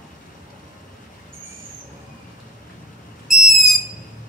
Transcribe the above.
(no speech)